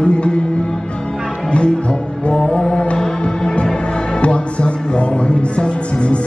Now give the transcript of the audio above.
願同往，關心愛心似。